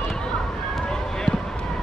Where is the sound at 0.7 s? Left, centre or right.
Centre.